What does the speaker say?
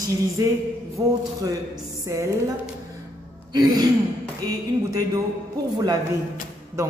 Utilisez votre sel et une bouteille d'eau pour vous laver. Donc,